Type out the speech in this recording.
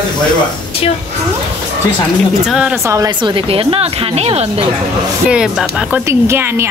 बिचरा सबलाई सोधेको हेर्न खाने भन्दै। ए बाबा कति ज्ञानी।